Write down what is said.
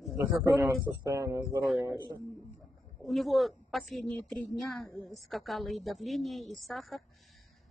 Да как у него состояние здоровья вообще? У него последние 3 дня скакало и давление, и сахар.